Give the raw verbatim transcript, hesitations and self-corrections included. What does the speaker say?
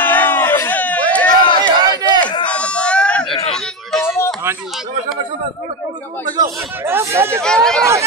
हाँ जी।